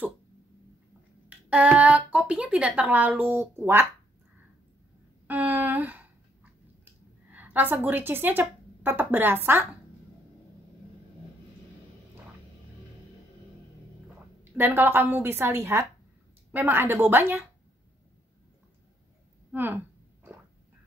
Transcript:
Kopinya tidak terlalu kuat. Rasa gurih cheese-nya tetap berasa. Dan kalau kamu bisa lihat, memang ada bobanya.